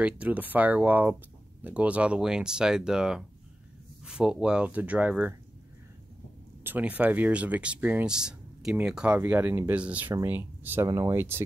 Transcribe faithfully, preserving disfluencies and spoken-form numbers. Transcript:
Straight through the firewall that goes all the way inside the footwell of the driver. twenty-five years of experience. Give me a call if you got any business for me. seven oh eight, six.